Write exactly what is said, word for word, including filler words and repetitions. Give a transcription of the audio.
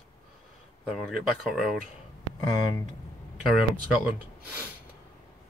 Then we're gonna get back on road and carry on up to Scotland.